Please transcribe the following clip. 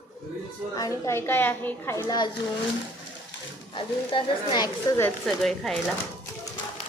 आणि काय काय आहे खायला अजून? अजून तर असं स्नॅक्सच आहेत सगळे खायला.